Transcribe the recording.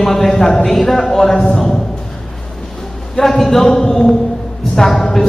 Uma verdadeira oração. Gratidão por estar com pessoas.